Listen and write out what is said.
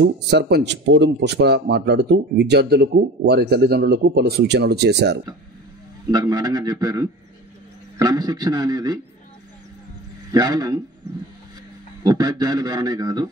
సర్పంచ్ పోడుం పుష్ప మాట్లాడుతూ విద్యార్థులకు వారి తల్లిదండ్రులకు పలు సూచనలు చేశారు. ఇందాక మేడం గారు చెప్పారు, క్రమశిక్షణ అనేది కేవలం ఉపాధ్యాయుల ద్వారానే కాదు.